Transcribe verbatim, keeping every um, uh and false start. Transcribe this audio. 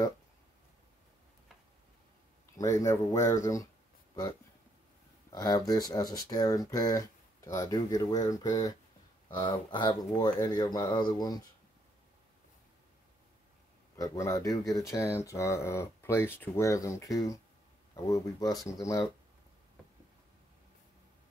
Up. May never wear them, but I have this as a staring pair till I do get a wearing pair. Uh, I haven't wore any of my other ones, but when I do get a chance or a place to wear them to, I will be busting them out.